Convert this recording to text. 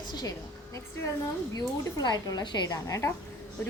Next shade നോക്കാം. Next വരുന്നതും beautiful ആയിട്ടുള്ള ഷെയ്ഡാണ് കേട്ടോ. ഒരു